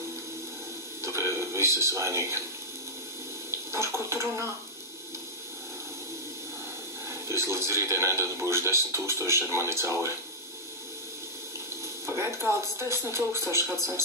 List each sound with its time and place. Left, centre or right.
1.0 s television: right
3.7 s speech: right
7.1 s speech: right
12.1 s speech: right